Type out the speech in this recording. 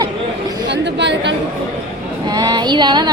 அந்த பால் கலந்து. இது ஆனால்.